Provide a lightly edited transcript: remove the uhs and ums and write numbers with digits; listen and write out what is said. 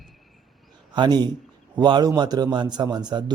आणि वाळू मात्र माणसा माणसात.